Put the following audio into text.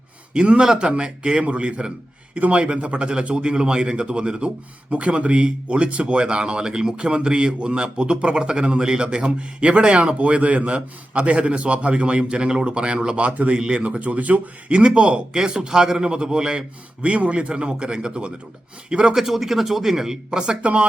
ഇന്നലെ തന്നെ കെ മുരളീധരൻ ഇതുമായി ബന്ധപ്പെട്ട ചില ചോദ്യങ്ങളുമായി രംഗത്ത് വന്നിരുന്നു. മുഖ്യമന്ത്രി ഒളിച്ചു പോയതാണോ, അല്ലെങ്കിൽ മുഖ്യമന്ത്രി ഒന്ന് പൊതുപ്രവർത്തകൻ എന്ന നിലയിൽ അദ്ദേഹം എവിടെയാണ് പോയത് എന്ന് അദ്ദേഹത്തിന് സ്വാഭാവികമായും ജനങ്ങളോട് പറയാനുള്ള ബാധ്യതയില്ലേ എന്നൊക്കെ ചോദിച്ചു. ഇന്നിപ്പോ കെ സുധാകരനും അതുപോലെ വി മുരളീധരനും ഒക്കെ രംഗത്ത് വന്നിട്ടുണ്ട്. ഇവരൊക്കെ ചോദിക്കുന്ന ചോദ്യങ്ങൾ പ്രസക്തമായ.